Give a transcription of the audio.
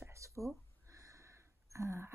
Successful.